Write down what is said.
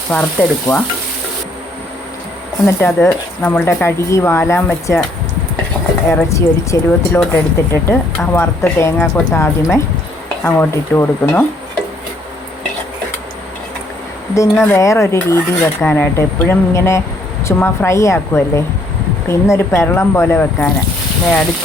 വറുത്തെടുക്കുക. എന്നിട്ടത് നമ്മളുടെ കഴുകി വാലാൻ വെച്ച ഇറച്ചി ഒരു ചെരുവത്തിലോട്ട് എടുത്തിട്ടിട്ട് ആ വറുത്ത തേങ്ങാക്കൊത്ത് ആദ്യമേ അങ്ങോട്ടിട്ട് കൊടുക്കുന്നു. ഇതിന്ന് വേറൊരു രീതി വെക്കാനായിട്ട്, എപ്പോഴും ഇങ്ങനെ ചുമ്മാ ഫ്രൈ ആക്കുമല്ലേ, അപ്പം ഇന്നൊരു പെരളം പോലെ വെക്കാൻ. അടുത്ത.